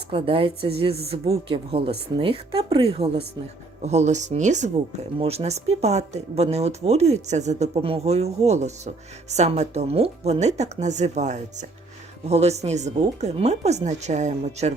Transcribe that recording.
Складається зі звуків голосних та приголосних. Голосні звуки можна співати, вони утворюються за допомогою голосу, саме тому вони так називаються. Голосні звуки ми позначаємо червоним.